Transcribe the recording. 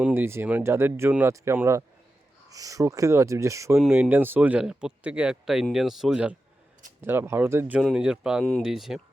দিয়েছে, মানে যাদের জন্য আজকে আমরা সুরক্ষিত আছি, যে সৈন্য, ইন্ডিয়ান সোলজার, প্রত্যেকে একটা ইন্ডিয়ান সোলজার যারা ভারতের জন্য নিজের প্রাণ দিয়েছে।